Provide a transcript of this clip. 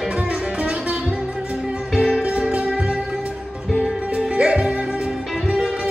(no speech)